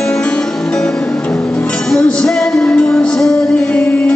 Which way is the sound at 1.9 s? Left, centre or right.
Centre.